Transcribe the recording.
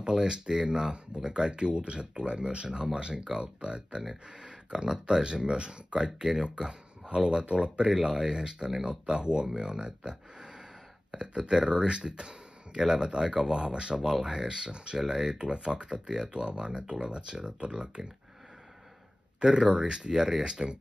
Palestiinaa, muuten kaikki uutiset tulee myös sen Hamasin kautta, että niin kannattaisi myös kaikkien, jotka haluavat olla perillä aiheesta, niin ottaa huomioon, että terroristit elävät aika vahvassa valheessa. Siellä ei tule faktatietoa, vaan ne tulevat sieltä todellakin terroristijärjestön.